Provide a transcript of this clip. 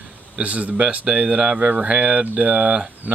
This is the best day that I've ever had.